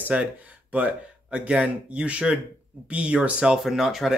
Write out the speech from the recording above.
Said, but again, you should be yourself and not try to